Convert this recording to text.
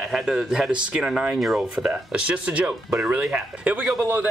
Had to skin a 9-year-old for that. It's just a joke, but it really happened. If we go below that,